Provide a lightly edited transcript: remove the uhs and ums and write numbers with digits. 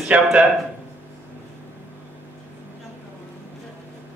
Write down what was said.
Chapter.